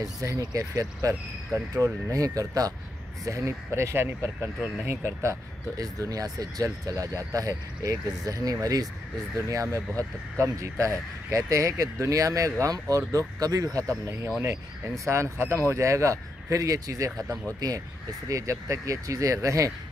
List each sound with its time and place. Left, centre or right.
0.0 s speech: right
3.3 s speech: right
10.3 s speech: right
13.7 s speech: right
17.6 s speech: right
18.3 s speech: right